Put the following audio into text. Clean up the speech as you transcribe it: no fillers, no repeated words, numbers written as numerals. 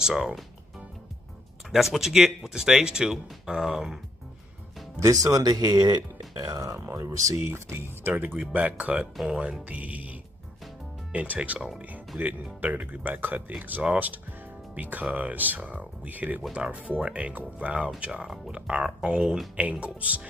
So that's what you get with the stage 2. This cylinder head only received the third degree backcut on the intakes only. We didn't third degree back cut the exhaust because we hit it with our 4-angle valve job with our own angles.